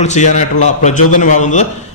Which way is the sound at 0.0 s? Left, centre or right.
Centre.